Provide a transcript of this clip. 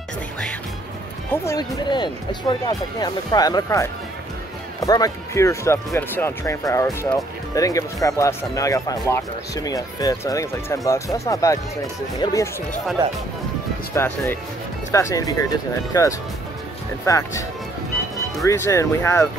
Disneyland. Hopefully we can get in. I swear to God, if I can't, I'm gonna cry. I'm gonna cry. I brought my computer stuff because we had to sit on a train for an hour or so. They didn't give us crap last time. Now I gotta find a locker, assuming it fits. I think it's like 10 bucks, so that's not bad considering it's Disney. It'll be interesting just to find out. It's fascinating. It's fascinating to be here at Disneyland because, in fact, the reason we have